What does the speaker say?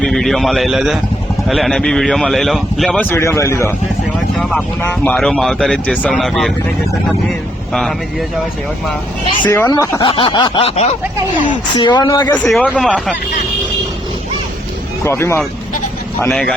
બી વિડીયોમાં લઈ લેજે, એટલે એને બી વિડીયોમાં લઈ લો. લે બસ, વિડીયોમાં લઈ લીધો. સેવક છે બાપુના. મારો માવતર જ જેસલના પીર. જેસલના પીર. હા. અમે જઈએ છીએ હવે સેવકમાં. સેવનમાં, સેવનમાં કે સેવકમાં? કોપીમાં અને.